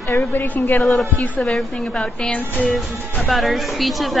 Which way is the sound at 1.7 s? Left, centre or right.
Centre.